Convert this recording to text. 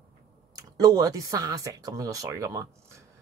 撈過一啲沙石咁樣嘅水咁啊。